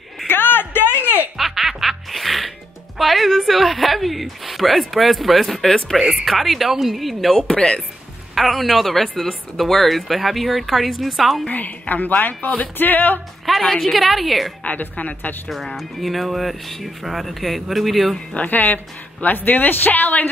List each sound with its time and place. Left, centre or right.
0.3 s a sound: left
1.3 s music: centre
3.0 s a sound: centre
5.9 s speech: centre
7.4 s speech: left
8.4 s speech: centre
11.4 s a woman's voice: left
13.5 s speech: centre
14.6 s a woman's voice: left
15.5 s speech: centre
18.3 s a woman's voice: left